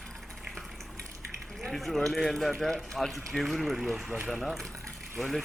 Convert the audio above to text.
Biz öyle yerlerde azıcık devir veriyoruz kazana. Böyle.